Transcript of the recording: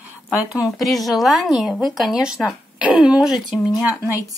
Поэтому при желании вы, конечно, можете меня найти.